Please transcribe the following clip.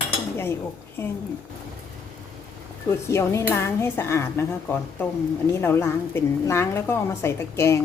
ใหญ่อบแห้ง ถั่วเขียวนี่ล้างให้สะอาดนะคะ ก่อนต้ม อันนี้เราล้างเป็นล้างแล้วก็เอามาใส่ตะแกรง